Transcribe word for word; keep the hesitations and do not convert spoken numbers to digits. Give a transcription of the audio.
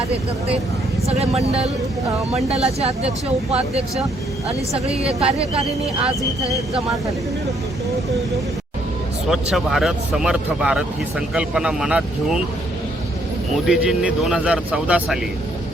कार्यकर्ते, सगळे मंडल अ, मंडलाचे अध्यक्ष, उपाध्यक्ष आणि सगळी कार्यकारिणी आज इथे जमा झाली. स्वच्छ भारत समर्थ भारत ही संकल्पना मनात घेऊन मोदीजींनी दोन हजार चौदा साली.